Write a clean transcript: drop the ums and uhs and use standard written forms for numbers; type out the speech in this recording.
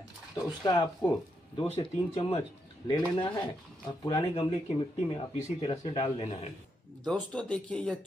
तो उसका आपको 2 से 3 चम्मच ले लेना है और पुराने गमले की मिट्टी में आप इसी तरह से डाल देना है। दोस्तों देखिए, यह